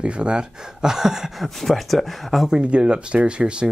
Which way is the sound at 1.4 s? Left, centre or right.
Centre.